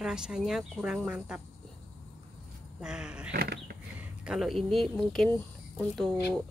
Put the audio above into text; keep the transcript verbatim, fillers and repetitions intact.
Rasanya kurang mantap. Nah, kalau ini mungkin untuk.